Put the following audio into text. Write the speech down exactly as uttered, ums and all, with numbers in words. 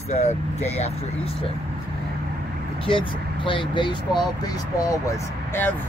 The day after Easter. The kids playing baseball. Baseball was everywhere.